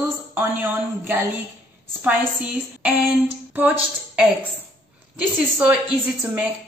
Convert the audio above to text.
Onion, garlic, spices, and poached eggs. This is so easy to make.